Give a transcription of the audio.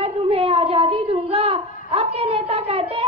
तुम्हें आजादी दूंगा। आपके नेता कहते।